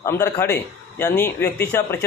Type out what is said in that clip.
आमदार खाडे यांनी व्यक्तिशः.